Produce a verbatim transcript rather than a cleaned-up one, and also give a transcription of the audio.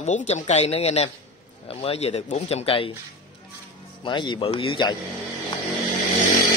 bốn trăm cây nữa nghe anh em. Mới về được bốn trăm cây. Máy gì bự dữ trời.